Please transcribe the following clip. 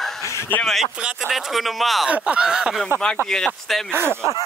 Ja, maar ik praatte net gewoon normaal. Dan maakt hier het stemmetje van.